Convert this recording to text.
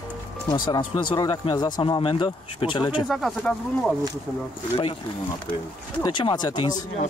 Bună seara, îmi spuneți, vă rog, dacă mi-ați dat sau nu amendă și pe ce lege? Acasă, că ați vrut, nu ați vrut să semnați. Păi, de ce m-ați atins?